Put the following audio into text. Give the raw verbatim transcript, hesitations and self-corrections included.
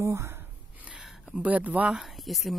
бэ два, если